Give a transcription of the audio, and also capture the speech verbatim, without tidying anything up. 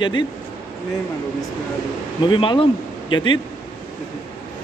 جديد؟ Ne malum. ما في معلوم جديد؟